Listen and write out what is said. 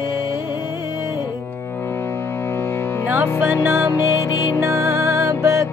ना फना मेरी ना।